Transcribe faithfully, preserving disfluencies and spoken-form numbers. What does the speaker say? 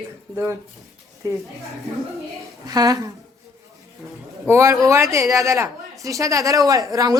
दोन, तीन. हा हा. ओवाळ, ओवाळते दादाला. श्रीषा, दादाला ओवाळ. रांगोळी.